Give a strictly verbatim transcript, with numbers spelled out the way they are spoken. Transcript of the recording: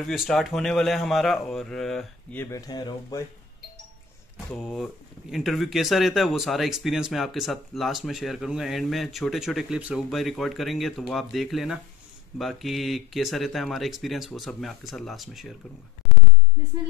Interview start होने वाला है हमारा और ये बैठे हैं रऊफ भाई। तो इंटरव्यू कैसा रहता है वो सारा एक्सपीरियंस मैं आपके साथ लास्ट में शेयर करूंगा। एंड में छोटे छोटे क्लिप्स रऊफ भाई रिकॉर्ड करेंगे तो वो आप देख लेना। बाकी कैसा रहता है हमारा एक्सपीरियंस वो सब मैं आपके साथ लास्ट में शेयर करूंगा।